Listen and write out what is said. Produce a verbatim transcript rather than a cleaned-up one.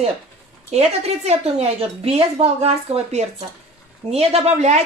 И этот рецепт у меня идет без болгарского перца. Не добавляйте.